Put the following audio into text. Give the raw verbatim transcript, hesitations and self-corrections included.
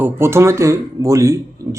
তো প্রথমেতে বলি।